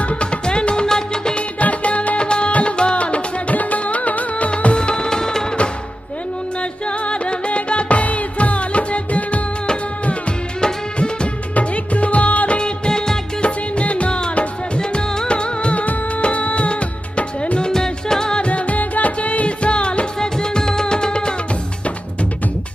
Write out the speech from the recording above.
تینوں نچدی دا کوے وال وال سجنا، تینوں نشہ رہوے گا کئی سال سجنا۔ اک واری تے لگ سینے نال سجنا، تینوں نشہ رہوے گا کئی سال سجنا۔